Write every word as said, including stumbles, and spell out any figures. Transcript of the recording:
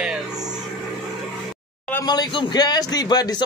Assalamualaikum guys, tiba di.